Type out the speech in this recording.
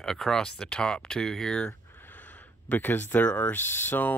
Across the top two here, because there are so